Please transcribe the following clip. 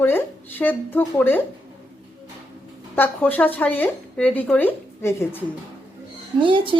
করে সেদ্ধ করে তা খোসা ছাড়িয়ে রেডি করে রেখেছি। নিয়েছি।